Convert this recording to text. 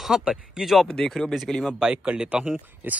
यहाँ पर ये जो आप देख रहे हो बेसिकली मैं बाइक कर लेता हूँ।